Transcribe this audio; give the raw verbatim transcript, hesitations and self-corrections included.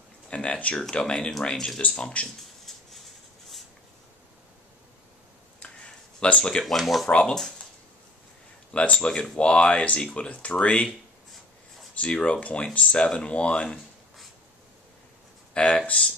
And that's your domain and range of this function. Let's look at one more problem. Let's look at y is equal to three, zero point seven one, x.